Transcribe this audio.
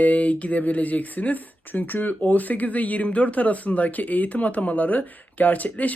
gidebileceksiniz. Çünkü 18 ile 24 arasındaki eğitim atamaları gerçekleşmedi.